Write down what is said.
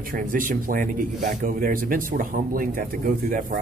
Transition plan to get you back over there. Has it been sort of humbling to have to go through that process?